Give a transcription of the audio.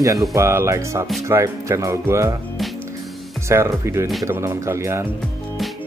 Jangan lupa like, subscribe channel gue, share video ini ke teman-teman kalian.